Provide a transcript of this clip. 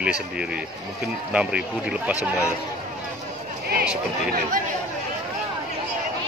Pilih sendiri. Mungkin 6.000 dilepas semua ya. Ya, seperti ini.